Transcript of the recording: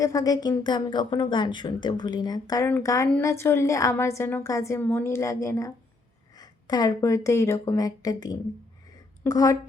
ফাঁকে কিন্তু আমি কখনো গান শুনতে ভুলি না, কারণ গান না চললে আমার যেন কাজে মনই লাগে না। তারপরে তো এইরকম একটা দিন ঘর।